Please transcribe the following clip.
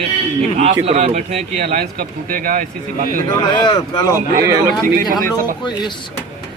एक आस लगाए बैठे हैं कि अलायंस कब टूटेगा, ऐसी ऐसी बातें। हम लोगों को इस।